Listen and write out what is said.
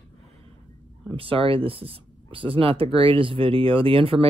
I'm sorry, this is not the greatest video. The information.